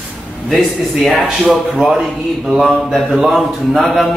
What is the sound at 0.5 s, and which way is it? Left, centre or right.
Speech, centre.